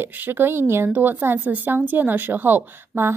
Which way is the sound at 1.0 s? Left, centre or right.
Right.